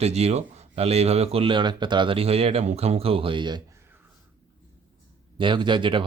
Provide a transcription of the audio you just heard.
0। তাহলে এইভাবে করলে অনেকটা তাড়াতাড়ি হয়ে যায়, এটা মুখে মুখেও হয়ে যায়। যাই হোক, যার যেটা।